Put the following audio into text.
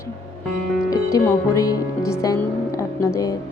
একটি মহুরি ডিজাইন আপনাদের।